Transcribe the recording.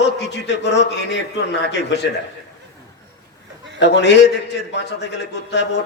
কিছুতে করে হোক এনে একটু নাকে ঘষে দেয়। এখন এ দেখছে বাঁচাতে গেলে করতে হবে।